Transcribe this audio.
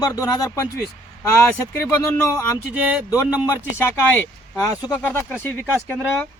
2025. शेतकरी बंधूंनो, आमची जे 2 नंबरची शाखा आहे, सुखकर्ता कृषी विकास केंद्र.